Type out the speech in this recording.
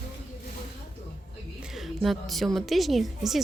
На цьому тижні зі